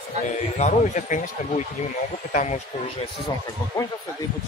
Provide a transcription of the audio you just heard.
Народу сейчас, конечно, будет немного, потому что уже сезон как бы кончился, да и.